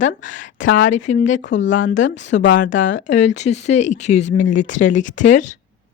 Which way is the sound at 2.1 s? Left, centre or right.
Left.